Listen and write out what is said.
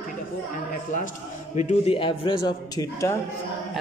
Theta 4, and at last we do the average of theta.